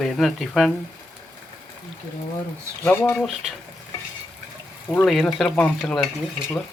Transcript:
என்ன tiffin? Rava roast. Rava roast. உள்ள என்ன சிறப்பான அம்சங்களாக இருக்குங்க இதுக்குள்ள?